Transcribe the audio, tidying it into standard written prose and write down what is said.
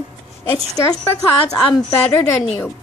It's just because I'm better than you.